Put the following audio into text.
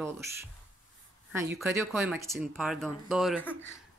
Olur. Ha, yukarıya koymak için, pardon. Doğru.